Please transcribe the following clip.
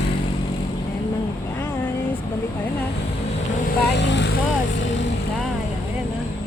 Ayan mga guys, balik tayo na. Ang payong ko si Inday. Ayan ah.